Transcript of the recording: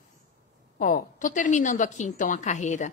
Ó, tô terminando aqui, então, a carreira.